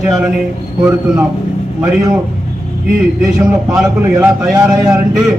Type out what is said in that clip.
చేయాలని కోరుతున్నాం. మరియు ఈ దేశంలో పాలకులు ఎలా తయారయ్యారంటే.